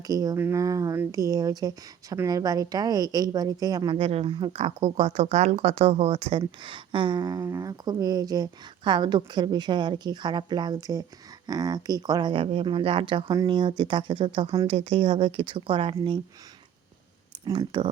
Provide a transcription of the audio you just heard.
কি দিয়ে ওই যে সামনের বাড়িটা, এই বাড়িতেই আমাদের কাকু গতকাল গত হয়েছেন। খুবই ওই যে দুঃখের বিষয় আর কি, খারাপ লাগছে। কী করা যাবে, যার যখন নিয়তি তাকে তো তখন যেতেই হবে, কিছু করার নেই। তো।